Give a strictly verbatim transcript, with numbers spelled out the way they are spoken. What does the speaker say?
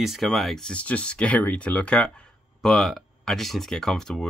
These schematics, it's just scary to look at, but I just need to get comfortable.